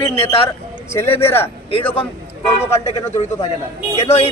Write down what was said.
নেতার ছেলেমেয়েরা এইরকম কর্মকাণ্ডে কেন জড়িত থাকে না? কেন এই?